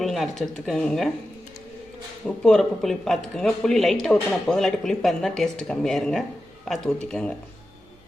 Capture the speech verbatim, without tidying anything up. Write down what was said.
அரைச்சி எடுத்துக்கோங்க. உப்பு உரப்பு புளி பார்த்துக்கோங்க. புளி லைட்டாக ஊற்றினா போதும், இல்லாட்டி புளிப்பாக இருந்தால் டேஸ்ட்டு கம்மியாயிருங்க. பார்த்து ஊற்றிக்கோங்க.